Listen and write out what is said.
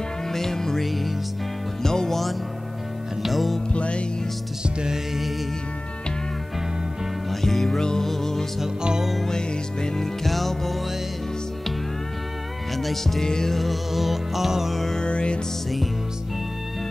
Memories with no one and no place to stay. My heroes have always been cowboys, and they still are, it seems.